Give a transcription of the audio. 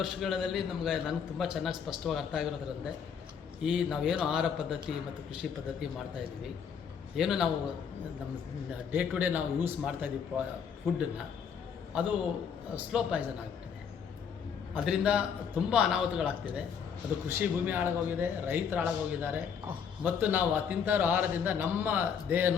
ವರ್ಷಗಳಲ್ಲಿ ನನಗೆ ತುಂಬ ಚೆನ್ನಾಗಿ ಸ್ಪಷ್ಟವಾಗಿ ಅರ್ಥ ಆಗಿರೋದ್ರಿಂದ, ಈ ನಾವೇನು ಆಹಾರ ಪದ್ಧತಿ ಮತ್ತು ಕೃಷಿ ಪದ್ಧತಿ ಮಾಡ್ತಾಯಿದ್ದೀವಿ, ಏನು ನಾವು ನಮ್ಮ day to day ನಾವು ಯೂಸ್ ಮಾಡ್ತಾಯಿದ್ದೀವಿ ಫುಡ್ಡನ್ನು, ಅದು ಸ್ಲೋ ಪಾಯ್ಸನ್ ಆಗಿಬಿಟ್ಟಿದೆ. ಅದರಿಂದ ತುಂಬ ಅನಾಹುತಗಳಾಗ್ತಿದೆ. ಅದು ಕೃಷಿ ಭೂಮಿ ಹಾಳಾಗೋಗಿದೆ, ರೈತರು ಹಾಳಾಗೋಗಿದ್ದಾರೆ ಮತ್ತು ನಾವು ಆ ತಿಂತಾರೋ ಆಹಾರದಿಂದ ನಮ್ಮ ದೇಹ.